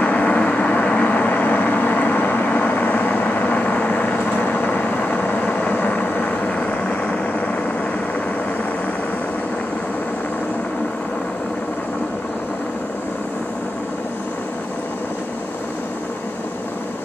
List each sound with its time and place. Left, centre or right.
0.0 s vehicle: left